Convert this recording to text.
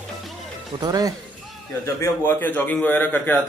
उठो रे। या जब भी आप वॉक या जॉगिंग वगैरह करके आते।